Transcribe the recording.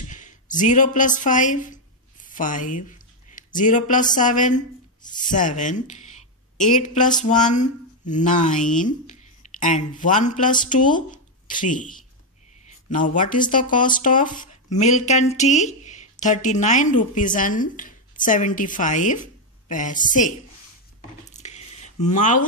0 plus 5, 5, 0 plus 7, 7, 8 plus 1, 9, and 1 plus 2, 3. Now what is the cost of milk and tea? 39 rupees and 75 paise. Mouse.